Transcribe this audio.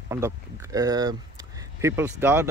On the people's garden.